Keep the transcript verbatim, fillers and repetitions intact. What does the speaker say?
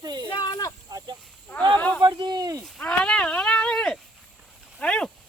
ના, ના. ઓ પોપટજી. આલે આલે આલે આયો.